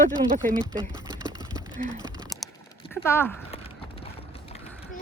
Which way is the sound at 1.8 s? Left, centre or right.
Centre.